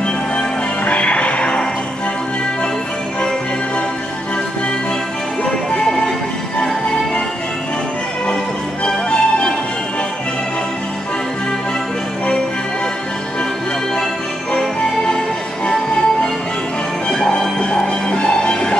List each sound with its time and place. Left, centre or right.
0.8 s music: left
5.4 s music: centre
8.8 s music: centre
15.0 s music: centre
17.1 s music: centre